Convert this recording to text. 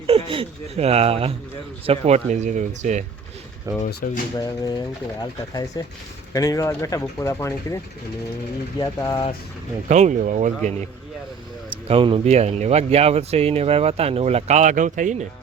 હા, સપોર્ટની જરૂર છે. તો સવજીભાઈ હવે એમ કે હાલતા થાય છે. ઘણી વાર બેઠા બપોરા પાણી કરી અને એ ગયા હતા ઘઉં લેવા, ઓર્ગેનિક ઘઉંનું બિયારણ લેવા. ગયા વર્ષે એને વાવ્યા હતા અને ઓલા કાળા ઘઉં થાય ને.